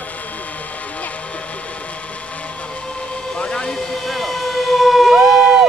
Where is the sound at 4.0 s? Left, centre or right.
Centre.